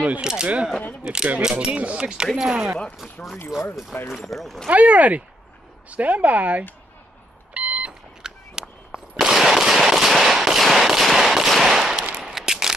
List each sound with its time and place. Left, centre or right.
0.2 s speech: centre
1.5 s speech: right
2.3 s speech: centre
4.2 s speech: centre
4.6 s speech: right
7.5 s beep: right
8.2 s gunshot: centre
12.4 s a sound: centre